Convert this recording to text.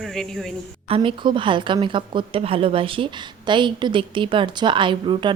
Ready হয়ে নি। আমি খুব হালকা মেকআপ করতে ভালোবাসি, তাই একটু দেখতেই পারছো আইব্রোটা।